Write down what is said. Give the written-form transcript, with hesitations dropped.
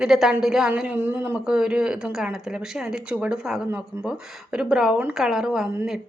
ഇതിന്റെ തണ്ടിലോ അങ്ങനെയൊന്നും നമുക്ക് ഒരു ഇതും കാണത്തില്ല. പക്ഷേ അതിന്റെ ചുവട് ഭാഗം നോക്കുമ്പോൾ ഒരു ബ്രൗൺ കളർ വന്നിട്ട്.